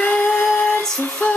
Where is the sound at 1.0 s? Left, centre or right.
Left.